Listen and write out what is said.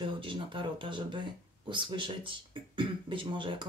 Przychodzisz na tarota, żeby usłyszeć być może jakąś